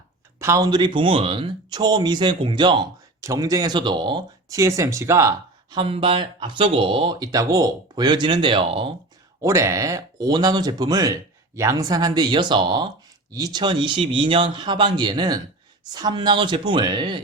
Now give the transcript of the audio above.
파운드리 부문 초미세 공정 경쟁에서도 TSMC가 한 발 앞서고 있다고 보여지는데요. 올해 5나노 제품을 양산한 데 이어서 2022년 하반기에는 3나노 제품을